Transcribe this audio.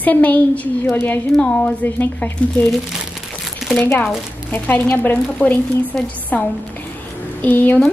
Sementes de oleaginosas, né? Que faz com que ele fique legal. É farinha branca, porém tem essa adição. E eu não